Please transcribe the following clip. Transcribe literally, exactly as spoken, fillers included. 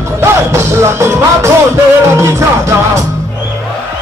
Hey! La Kimakonde, la Kichaga.